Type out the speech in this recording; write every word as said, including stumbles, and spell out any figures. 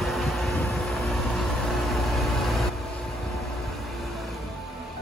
(no speech)